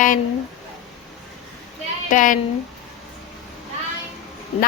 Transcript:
10, 10.